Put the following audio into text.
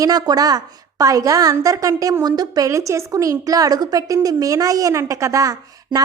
మీనా కూడా. పైగా అందరికంటే ముందు పెళ్లి చేసుకుని ఇంట్లో అడుగుపెట్టింది మీనాయేనంట కదా. నా.